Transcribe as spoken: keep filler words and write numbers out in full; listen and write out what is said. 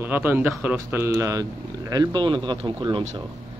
الغطاء ندخل وسط العلبة ونضغطهم كلهم سوا.